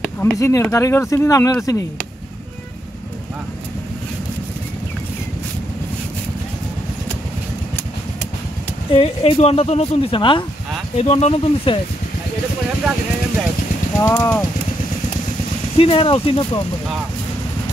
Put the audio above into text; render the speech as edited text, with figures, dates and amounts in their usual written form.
আমি চিনি, কারিগর চিনি না আপনারা চিনি? এই দোকানটা তো নতুন দিছে না? এই দোকানটা নতুন দিছে। চিনে এরাও চিনে তো।